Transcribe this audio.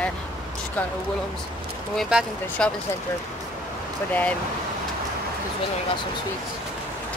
Just got to Willems. We went back into the shopping centre, but because Willem got some sweets.